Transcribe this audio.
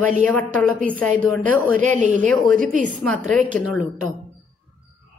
വലിയ വട്ടമുള്ള പീസായതുകൊണ്ട് ഒരു ഇലയിലെ ഒരു പീസ് മാത്രമേ വെക്കുന്നുള്ളൂ കേട്ടോ.